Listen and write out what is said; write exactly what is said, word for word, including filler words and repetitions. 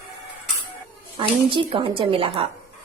அஞ்சு காஞ்ச மிளகாய்.